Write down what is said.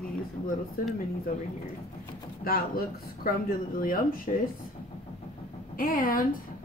Some little cinnamonies over here. That looks scrumdiddlyumptious. And